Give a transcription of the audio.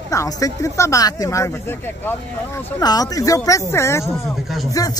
Não, 130 bate, mas... Dizer que é caro, não. Não, tem que dizer o preço certo.